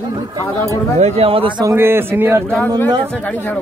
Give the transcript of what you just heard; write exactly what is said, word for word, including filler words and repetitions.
রয়েছে আমাদের সঙ্গে সিনিয়র চন্দনদা।